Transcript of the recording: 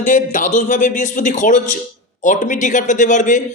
দ্বাদশভাবে বৃহস্পতি খরচ অটোমেটিক আপনাদের বাড়বে।